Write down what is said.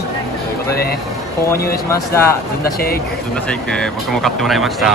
ということでね、購入しました。ずんだシェイク。ずんだシェイク、僕も買ってもらいました。